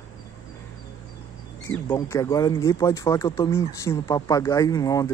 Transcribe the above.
Que bom que agora ninguém pode falar que eu tô mentindo, papagaio em Londres.